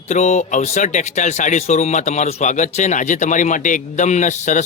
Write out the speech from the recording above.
મિત્રો, અવસર ટેક્સટાઇલ સાડી શોરૂમમાં તમારું સ્વાગત છે અને આજે તમારી માટે એકદમ સરસ.